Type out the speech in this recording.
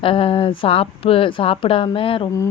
சாப்பிடாம ரொம்ப.